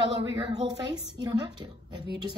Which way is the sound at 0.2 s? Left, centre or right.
Centre.